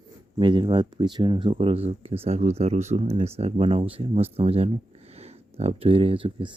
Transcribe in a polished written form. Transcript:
મેં જેને વાત પૂછ્યું, શું કરો છો? કે શાક સુધારું છું અને શાક બનાવવું છે મસ્ત મજાનું. તો આપ જોઈ રહ્યા છો કે.